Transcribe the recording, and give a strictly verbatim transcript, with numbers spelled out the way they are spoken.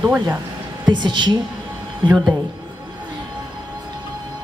Доля тисячі людей.